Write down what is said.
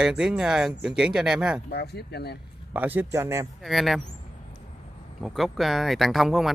Tiến vận chuyển cho anh em ha. Bao ship cho anh em. Bao ship cho anh em. Anh em. Một gốc này tàn thông phải không anh?